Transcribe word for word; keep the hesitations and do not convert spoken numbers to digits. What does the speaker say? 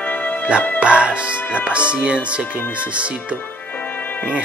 La paz, la paciencia que necesito en